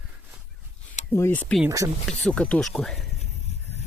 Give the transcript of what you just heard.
Ну і спінінг ще під цю катушку.